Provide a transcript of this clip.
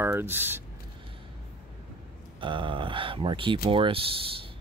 Cards. Markieff Morris.